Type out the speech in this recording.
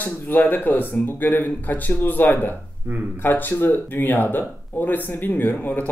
Yıl uzayda kalırsın? Bu görevin kaç yıl uzayda? Kaç yılı dünyada? Orasını bilmiyorum. Orada.